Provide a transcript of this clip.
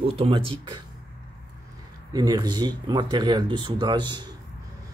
Automatique, l'énergie, matériel de soudage.